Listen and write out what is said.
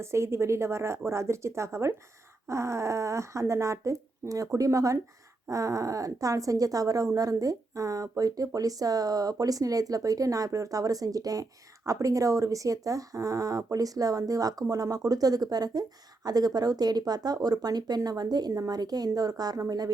செய்தி வெளியில் வர ஒரு அதிர்ச்சி தகவல். அந்த நாட்டு குடிமகன் தான் செஞ்ச தவறை உணர்ந்து போயிட்டு போலீஸ் நிலையத்தில் போயிட்டு நான் இப்படி ஒரு தவறு செஞ்சிட்டேன் அப்படிங்கிற ஒரு விஷயத்த போலீஸில் வந்து வாக்குமூலமாக கொடுத்ததுக்கு பிறகு, அதுக்கு பிறகு தேடி பார்த்தா ஒரு பணிப்பெண்ணை வந்து இந்த மாதிரிக்கு எந்த ஒரு காரணமும் இல்லை.